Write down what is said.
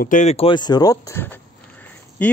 От еди кой си род. И